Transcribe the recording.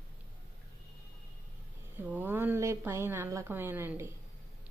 Only పైన అల్లకమేనండి.